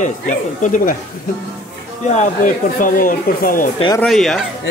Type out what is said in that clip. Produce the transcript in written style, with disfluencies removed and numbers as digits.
Ya, ponte por acá. Ya, pues, por favor, por favor. Te agarro ahí, ¿ah?